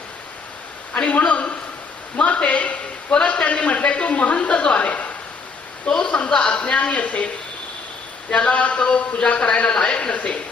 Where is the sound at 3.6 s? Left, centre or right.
Left.